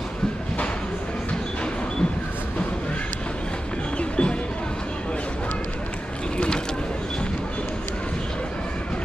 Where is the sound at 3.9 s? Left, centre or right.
Left.